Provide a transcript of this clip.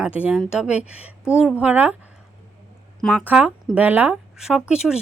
বানাতে জানেন, তবে পুর ভরা, মাখা, বেলা সব কিছুর।